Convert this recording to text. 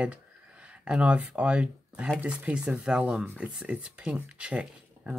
And I had this piece of vellum. It's pink check. And